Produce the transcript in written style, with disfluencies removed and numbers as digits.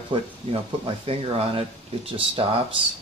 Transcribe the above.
Put my finger on it, it just stops.